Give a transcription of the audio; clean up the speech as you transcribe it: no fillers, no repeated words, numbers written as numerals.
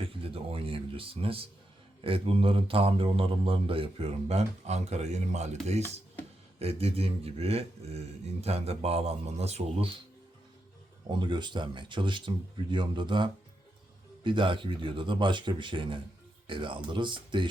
Şekilde de oynayabilirsiniz. Evet, bunların tamir onarımlarını da yapıyorum ben. Ankara Yenimahalle'deyiz. Dediğim gibi internete bağlanma nasıl olur onu göstermeye çalıştım videomda da. Bir dahaki videoda da başka bir şeyini ele alırız.